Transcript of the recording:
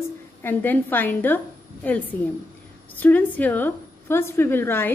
and then find the LCM. Students, here first we will write.